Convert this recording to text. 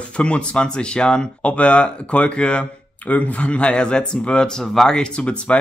25 Jahren. Ob er Kolke irgendwann mal ersetzen wird, wage ich zu bezweifeln.